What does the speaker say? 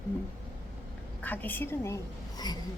가기 싫으네.